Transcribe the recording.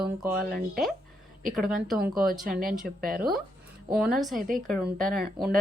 తోముకోవాలంటే ఇక్కడ కానీ తోముకోవచ్చండి అని చెప్పారు. ఓనర్స్ అయితే ఇక్కడ ఉండరు.